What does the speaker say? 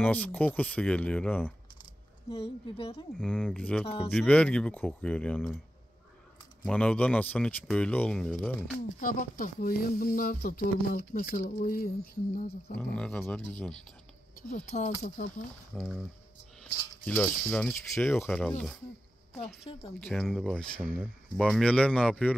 Nasıl kokusu geliyor ha? Ne, biberin? Güzel kokuyor. Biber gibi kokuyor yani. Manavdan alsan hiç böyle olmuyor değil mi? Kabak da koyuyorum. Bunlar da dolmalık mesela koyuyorum. Şunlar da kabak. Ne kadar güzel. Bu da taze kabak. Ha. İlaç falan hiçbir şey yok herhalde. Yok, bahçeden. Kendi bahçenden. Bamyeler ne yapıyor?